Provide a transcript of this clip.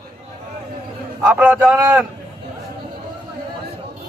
আপনারা জানেন।